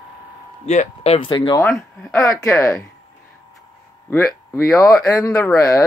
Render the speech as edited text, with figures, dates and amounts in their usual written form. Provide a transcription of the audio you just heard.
Get everything going. Okay. We are in the red.